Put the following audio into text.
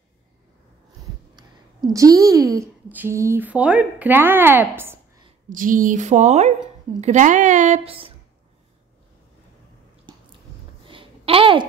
G, G for grapes. G for grapes.